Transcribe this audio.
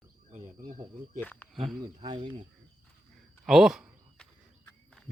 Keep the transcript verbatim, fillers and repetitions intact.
ก็อย่างต้องหกต้องเจ็ด ฮะ หมื่นไทยไว้เนี่ย โอ้